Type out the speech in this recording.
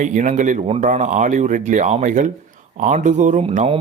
இனங்களில் ஒன்றான olive Ridley ஆமைகள் ஆண்டுதோறும் நவம்பர்.